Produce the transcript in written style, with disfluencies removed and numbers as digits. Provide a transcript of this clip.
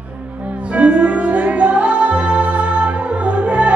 Through the garden.